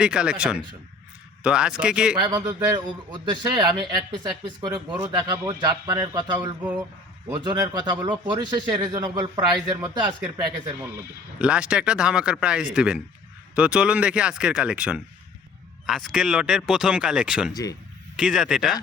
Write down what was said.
Collection. তো আজকে কি ভাই বন্ধুদের উদ্দেশ্যে আমি এক পিস এক পিস করে গরু দেখাবো, জাতমানের কথা বলবো, ওজনের কথা বলবো, পরিশেষে রিজনেবল প্রাইজের মধ্যে আজকের প্যাকেজের মূল্য দেবো। লাস্টে একটা ধামাকার প্রাইস দিবেন। তো চলুন দেখি আজকের কালেকশন। আজকের লটের প্রথম কালেকশন। জি। কি জাত এটা?